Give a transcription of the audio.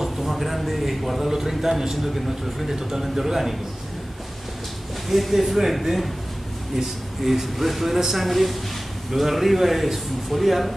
Costo más grande es guardarlo 30 años, siendo que nuestro efluente es totalmente orgánico. Este efluente es el resto de la sangre, lo de arriba es un foliar.